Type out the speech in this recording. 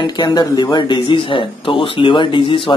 के अंदर liver disease है तो उस लिवर डिजीज।